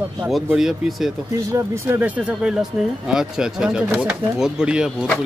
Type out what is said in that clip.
बहुत बढ़िया पीस है तो। 30 रुपये 20 रुपये बेचने से कोई लॉस नहीं है। अच्छा, बहुत बहुत बढ़िया, बहुत बढ़िया।